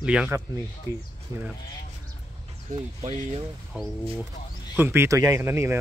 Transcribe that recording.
เลี้ยงครับนี่ที่นี่นะครับ ครึ่งปีแล้ว โอ้ ครึ่งปีตัวใหญ่ขนาดนี้เลย